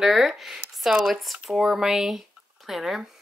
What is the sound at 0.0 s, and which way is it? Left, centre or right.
A woman's voice, centre.